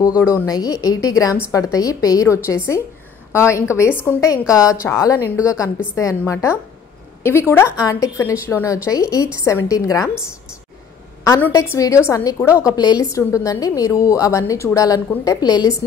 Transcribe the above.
కూడా ఉన్నాయి. 80 గ్రామ్స్ పడతాయి పెయిర్ వచ్చేసి. ఇంకా వేసుకుంటే ఇంకా చాలా నిండుగా కనిపిస్తాయి అన్నమాట. ఇవి కూడా యాంటిక్ ఫినిష్లోనే వచ్చాయి. Each 17 grams. Anutex videos అన్నీ కూడా ఒక ప్లేలిస్ట్ ఉంటుందండి. మీరు అవన్నీ చూడాలనుకుంటే ప్లేలిస్ట్ని